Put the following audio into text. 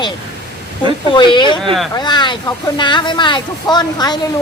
ปุ๋ยปุ๋ยบ๊ายบายขอบคุณนะบ๊ายบายทุกคนขอให้ร